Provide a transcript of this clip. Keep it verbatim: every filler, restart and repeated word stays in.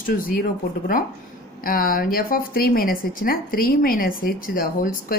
To zero போட்டுக்கிறோம். F of three minus ஹெச்னா three minus h the whole square.